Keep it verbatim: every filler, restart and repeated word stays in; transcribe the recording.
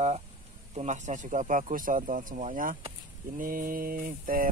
Tunasnya juga bagus teman-teman semuanya. Ini.